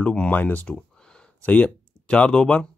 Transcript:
To -2, सही है। 4 दो बार।